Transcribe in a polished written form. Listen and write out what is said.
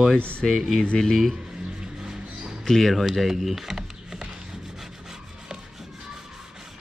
वो इससे easily clear हो जाएगी।